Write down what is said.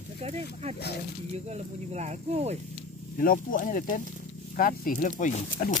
Maka dia ada yang dia kalau bunyi belago, weh. Dilopuaknyo deh, Ten. Katih lah, poi. Aduh.